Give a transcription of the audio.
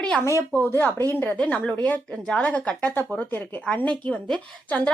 அமையப்போகுது அப்படின்றது நம்மளுடைய ஜாதக கட்டத்தை பொறுத்து இருக்கு. அன்னைக்கு வந்து.